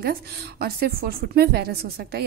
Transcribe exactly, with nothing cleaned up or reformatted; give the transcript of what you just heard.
और सिर्फ four foot में वेरस हो सकता है।